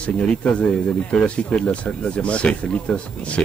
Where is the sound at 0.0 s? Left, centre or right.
Left.